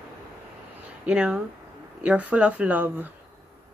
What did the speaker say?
You know, you're full of love.